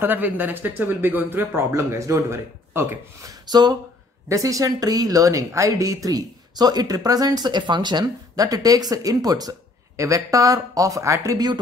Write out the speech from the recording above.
After that, in the next lecture, we'll be going through a problem, guys. Don't worry. Okay. So decision tree learning, ID3. So it represents a function that takes inputs, a vector of attribute